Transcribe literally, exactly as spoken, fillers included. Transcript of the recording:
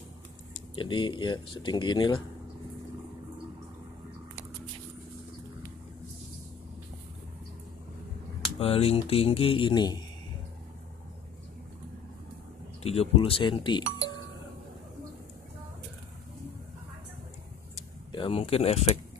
Jadi ya setinggi inilah. Paling tinggi ini tiga puluh sentimeter. Ya mungkin efek.